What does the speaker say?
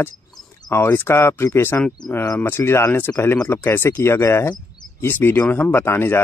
और इसका प्रिपरेशन मछली डालने से पहले मतलब कैसे किया गया है, इस वीडियो में हम बताने जा।